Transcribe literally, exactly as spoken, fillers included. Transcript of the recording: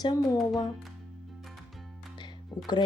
Мова.